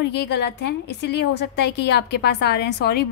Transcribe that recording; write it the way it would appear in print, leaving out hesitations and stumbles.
ये गलत हैं, इसीलिए हो सकता है कि ये आपके पास आ रहे हैं सॉरी।